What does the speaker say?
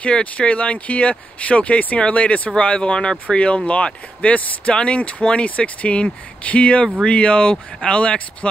Here at Straitline Kia, showcasing our latest arrival on our pre-owned lot. This stunning 2016 Kia Rio LX Plus.